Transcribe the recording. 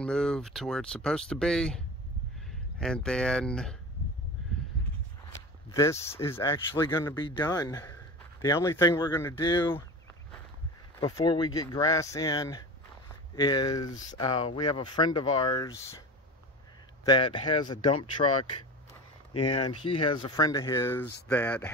Moved to where it's supposed to be, and then this is actually going to be done. The only thing we're going to do before we get grass in is we have a friend of ours that has a dump truck, and he has a friend of his that